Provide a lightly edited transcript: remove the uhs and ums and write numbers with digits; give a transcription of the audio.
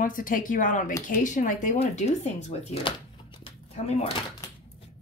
Wants to take you out on vacation. Like, they want to do things with you. Tell me more.